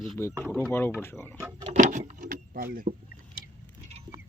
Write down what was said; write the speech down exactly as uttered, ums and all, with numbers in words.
એક ફોટો પાડવો પડશે આનો. પાલ લે.